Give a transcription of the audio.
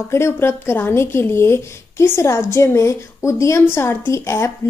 आंकड़े उपलब्ध कराने के लिए किस राज्य में उद्यम सारथी ऐप